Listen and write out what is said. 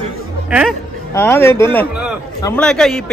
ആദ്യമായിട്ടല്ലേ നമ്മളെയൊക്കെ ഈ.